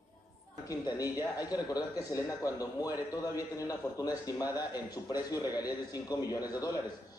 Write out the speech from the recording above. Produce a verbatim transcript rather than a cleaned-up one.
Quintanilla. Hay que recordar que Selena cuando muere todavía tenía una fortuna estimada en su precio y regalías de cinco millones de dólares.